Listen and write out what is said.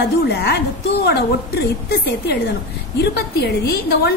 அதுல இந்த தூவோட ஒற்று இத்து சேர்த்து எழுதணும். 20 எழுதி இந்த 1.